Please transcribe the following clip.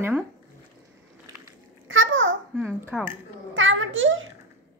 খাবো। খাও। তামটি।